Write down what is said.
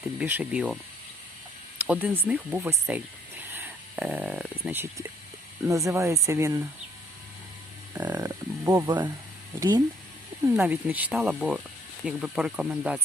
Тим більше біо. Один з них був ось цей. Значить, називається він Боверін. Навіть не читала, бо якби по рекомендації.